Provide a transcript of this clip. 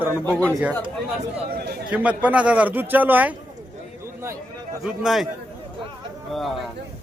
मित्रांनो, बघून घ्या. किंमत 50,000. दूध चालू आहे? दूध नाही.